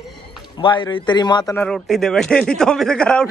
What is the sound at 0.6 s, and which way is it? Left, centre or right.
Speech, centre.